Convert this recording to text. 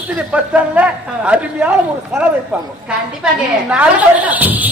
Bus ஸ்டாண்ட்ல அருமையான ஒரு சிலை வைப்பாங்க. கண்டிப்பாங்க. நாலு பேர்.